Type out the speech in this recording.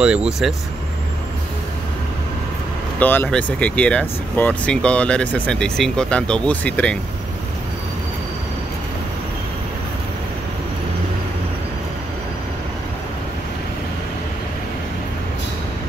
De buses todas las veces que quieras por $5.65, tanto bus y tren.